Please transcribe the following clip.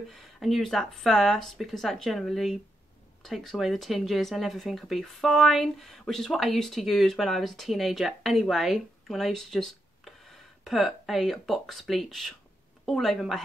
and use that first, because that generally takes away the tinges and everything could be fine, which is what I used to use when I was a teenager anyway, when I used to just put a box bleach all over my